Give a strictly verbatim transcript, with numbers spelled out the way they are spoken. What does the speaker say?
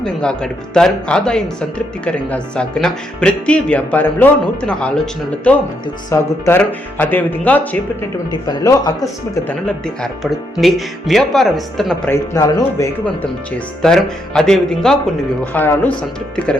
ఆనందంగా గడుపుతారు. ఆదాయం సంతృప్తికరంగా సాగిన వృత్తి వ్యాపారంలో నూతన ఆలోచనలతో ముందుకు సాగుతారు. అదేవిధంగా చేపట్టినటువంటి పనిలో ఆకస్మిక ధనలబ్ధి ఏర్పడుతుంది. వ్యాపార విస్తరణ ప్రయత్నాలను వేగవంతం చేస్తారు. అదేవిధంగా కొన్ని వ్యవహారాలు సంతృప్తికరంగా.